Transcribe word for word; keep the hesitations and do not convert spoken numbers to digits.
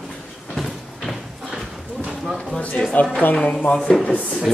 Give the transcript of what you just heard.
ま、マジ圧巻の満席です。